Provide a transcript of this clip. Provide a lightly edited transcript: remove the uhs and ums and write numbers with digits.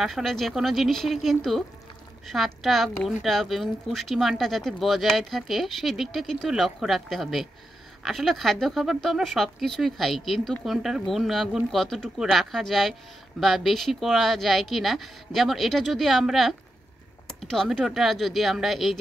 আসলে যে কোনো জিনিসেরই কিন্তু স্বাদটা, গুণটা এবং পুষ্টিমানটা যাতে বজায় থাকে সেই দিকটা কিন্তু লক্ষ্য রাখতে হবে। আসলে খাদ্য খাবার তো আমরা সব কিছুই খাই, কিন্তু কোনটার গুণ গুণ কতটুকু রাখা যায় বা বেশি করা যায় কি না। যেমন এটা যদি আমরা টমেটোটা যদি আমরা এই যে